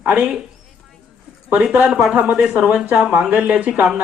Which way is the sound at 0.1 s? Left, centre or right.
Centre.